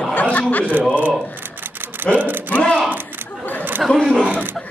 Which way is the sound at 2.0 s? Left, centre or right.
Right.